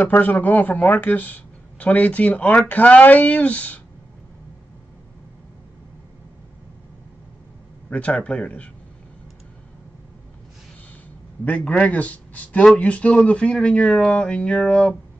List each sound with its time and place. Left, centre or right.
0.0 s speech: left
7.9 s a man's voice: centre
11.4 s a man's voice: centre